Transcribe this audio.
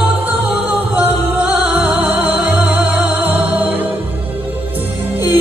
Todo va mal.